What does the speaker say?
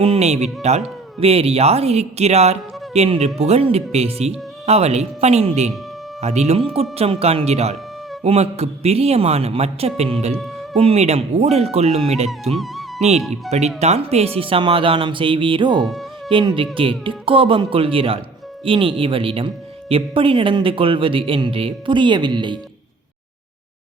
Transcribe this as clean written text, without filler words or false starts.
உன்னை விட்டால் வேறு யார் இருக்கிறார் என்று புகழ்ந்து பேசி அவளை பணிந்தேன். அதிலும் குற்றம் காண்கிறாள். உமக்கு பிரியமான மற்ற பெண்கள் உம்மிடம் ஊடல் கொள்ளும் இடத்தும் நீர் இப்படித்தான் பேசி சமாதானம் செய்வீரோ என்று கேட்டு கோபம் கொள்கிறாள். இனி இவளிடம் எப்படி நடந்து கொள்வது என்றே புரியவில்லை.